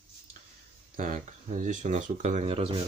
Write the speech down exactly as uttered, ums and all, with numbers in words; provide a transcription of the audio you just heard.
Так, здесь у нас указание размера.